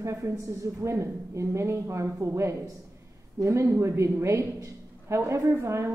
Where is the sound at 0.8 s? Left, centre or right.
Right.